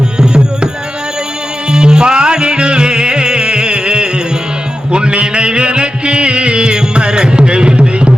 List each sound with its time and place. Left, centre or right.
0.2 s tabla: right
1.7 s music: right